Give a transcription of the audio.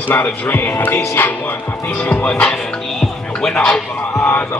It's not a dream. I think she the one. I think she the one that I need. And when I open my eyes, I